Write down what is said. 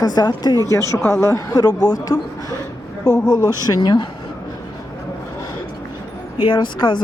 Казати, як я шукала роботу по оголошенню. Я розказувала.